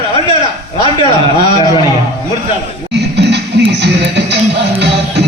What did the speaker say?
வாண்டடா வாண்டடா. முடிச்சாங்க.